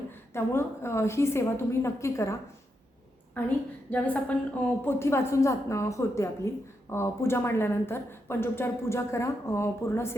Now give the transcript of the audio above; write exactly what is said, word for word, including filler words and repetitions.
त्यामुळं ही सेवा तुम्ही नक्की करा. आणि ज्यावेळेस आपण पोथी वाचून जात होते आपली पूजा मांडल्यानंतर पंचोपचार पूजा करा, पूर्ण.